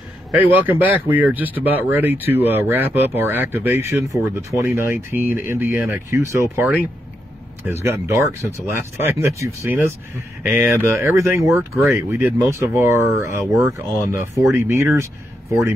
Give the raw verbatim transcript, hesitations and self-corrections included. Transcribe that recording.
Hey, welcome back. We are just about ready to uh, wrap up our activation for the twenty nineteen Indiana Q S O party. It's gotten dark since the last time that you've seen us, and uh, everything worked great. We did most of our uh, work on uh, forty meters, forty.